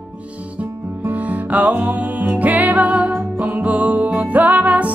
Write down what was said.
I won't give up on both of us.